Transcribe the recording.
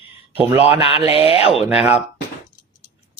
ผมรอนานแล้วนะครับ